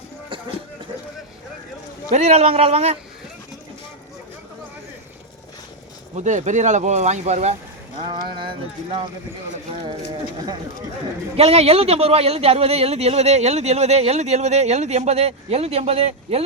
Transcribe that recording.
பெரிய இறால் வாங்குற ஆள் வாங்க. முத்து, பெரிய இறாலை போ வாங்கி பாருவ. நான் வாங்கினேன் இந்த சின்ன வாங்கிறதுக்கு. கேளுங்க. 750 ரூபா, 760, 770, 770, 770, 780, 780.